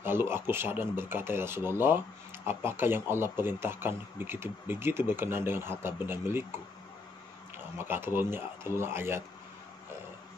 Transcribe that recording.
Lalu aku Sa'dan berkata, ya Rasulullah, apakah yang Allah perintahkan begitu begitu berkenaan dengan harta benda milikku? Nah, maka turunlah ayat.